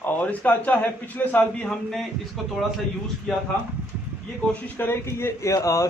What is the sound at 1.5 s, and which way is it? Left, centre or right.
Speech, centre.